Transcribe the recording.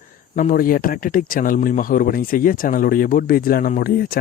நம்மளுடைய Tractor Tech channel மூலியமாக விற்பனை செய்ய சேனலுடைய போர்ட் பேஜில் நம்மளுடைய